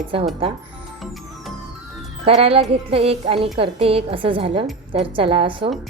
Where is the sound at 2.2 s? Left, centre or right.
Right.